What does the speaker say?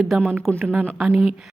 అనుకుంటున్నాను అని.